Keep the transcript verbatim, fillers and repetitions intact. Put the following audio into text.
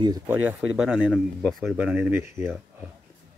Você pode a folha de bananeira, a folha de bananeira mexer, ó.